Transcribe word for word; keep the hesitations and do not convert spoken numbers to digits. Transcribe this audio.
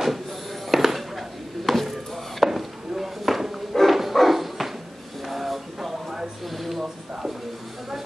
É o que fala mais sobre o nosso estado mesmo.